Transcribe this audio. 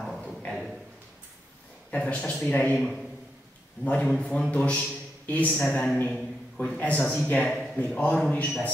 Lábatok előtt. Kedves testvéreim, nagyon fontos észrevenni, hogy ez az ige még arról is beszél,